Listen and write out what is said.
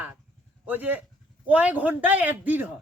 ওই যে কয় ঘন্টায় একদিন হয়?